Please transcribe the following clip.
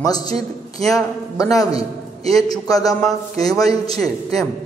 મસ્જિદ ક્યાં બનાવવી એ ચુકાદામાં કહેવાયું છે તેમ.